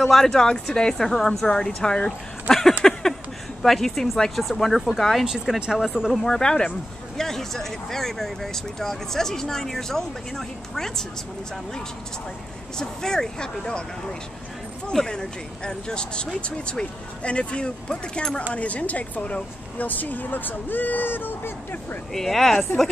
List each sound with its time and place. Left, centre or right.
0.0 s speech: centre
2.8 s a sound: centre
3.6 s speech: centre
5.2 s speech: centre
6.2 s speech: centre
12.7 s speech: centre
14.9 s a woman's voice: centre; by 21.5 s left
22.1 s speech: centre